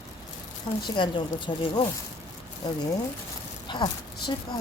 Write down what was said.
1시간 정도 절이고 여기 파, 실파.